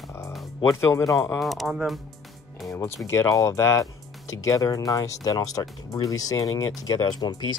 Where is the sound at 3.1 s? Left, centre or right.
Left.